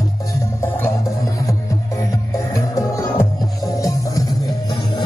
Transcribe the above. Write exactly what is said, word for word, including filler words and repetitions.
(no speech)